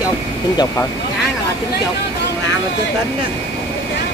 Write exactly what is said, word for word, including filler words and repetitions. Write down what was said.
Chín chục hả? Cá là chín chục, làm mà chưa tính đó.